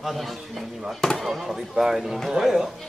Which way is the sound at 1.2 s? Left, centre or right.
Centre.